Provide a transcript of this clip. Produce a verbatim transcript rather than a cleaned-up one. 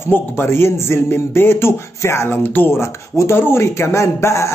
مجبر ينزل من بيته، فعلا دورك. وضروري كمان بقى.